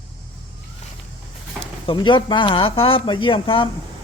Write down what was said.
สมยศมาหาครับ มาเยี่ยมครับ